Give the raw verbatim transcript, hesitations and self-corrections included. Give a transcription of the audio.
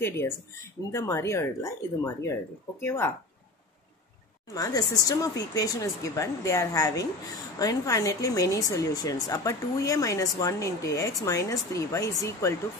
Dears, இந்த மாதிரி எழுதலாம், இது மாதிரி எழுதலாம், ஓகேவா? The system of equation is given. They are having infinitely many solutions. அப்ப two a minus one into x minus three y is equal to.